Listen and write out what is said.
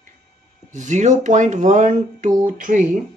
0.123।